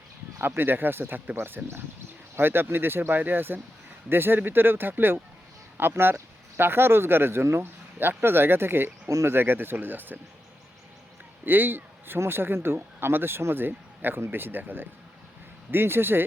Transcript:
আপনি দেখা যাচ্ছে থাকতে পারছেন না। হয়তো আপনি দেশের বাইরে আছেন, দেশের ভিতরেও থাকলেও আপনার টাকা রোজগারের জন্য একটা জায়গা থেকে অন্য জায়গাতে চলে যাচ্ছেন। এই সমস্যা কিন্তু আমাদের সমাজে এখন বেশি দেখা যায়। দিন শেষে।